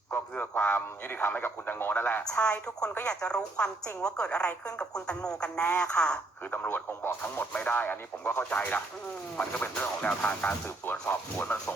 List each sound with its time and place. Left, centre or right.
0.1 s a man's voice: left
2.4 s speech: centre
6.5 s speech: left
11.1 s speech: left